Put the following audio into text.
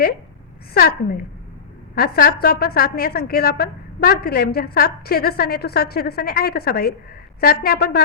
7 मिळेल. हा 7 जो आपण 7ने या संख्येला आपण भाग दिलाय, म्हणजे हा 7 छेदस्थानी, तो 7 छेदस्थानी आहे तसा राहील. 7ने आपण भाग.